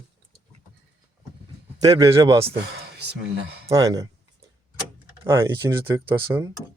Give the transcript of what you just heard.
Debriyaja bastım. Bismillah. Aynen. Aynen, ikinci tıktasın.